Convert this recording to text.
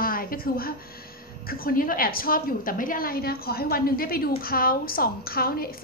ก็คือว่า คือคนนี้เราแอบชอบอยู่แต่ไม่ได้อะไรนะ ขอให้วันหนึ่งได้ไปดูเขาส่องเขาใน